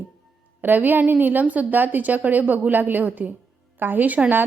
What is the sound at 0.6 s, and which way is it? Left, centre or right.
A woman's voice, right.